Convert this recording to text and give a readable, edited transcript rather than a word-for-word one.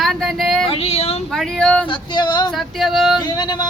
ഞാൻ തന്നെ വഴിയും വഴിയും സത്യവും സത്യവും ജീവനുമാ.